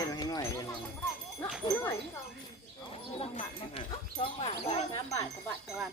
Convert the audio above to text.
ให้หน่อยเลย เนาะน้อย2 บาท 3 บาทก็บาทก็บาท.